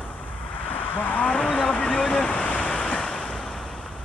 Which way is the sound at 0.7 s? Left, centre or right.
Left.